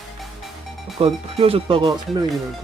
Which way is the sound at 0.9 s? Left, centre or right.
Right.